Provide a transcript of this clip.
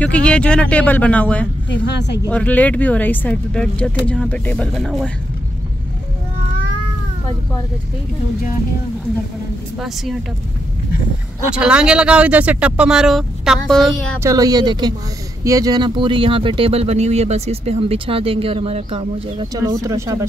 क्योंकि ये जो है ना टेबल बना हुआ है। हाँ सही है। और लेट भी हो रहा है, इस साइड पे बैठ जाते हैं जहाँ पे टेबल बना हुआ है। बस यहाँ टप छलांगे लगाओ, इधर से टप्पा मारो, टप। चलो ये देखें, ये जो है ना पूरी यहाँ पे टेबल बनी हुई है, बस इस पे हम बिछा देंगे और हमारा काम हो जाएगा। चलो उतरो, शाबाश।